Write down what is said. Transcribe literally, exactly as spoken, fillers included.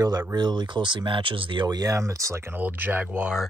That really closely matches the O E M. It's like an old Jaguar.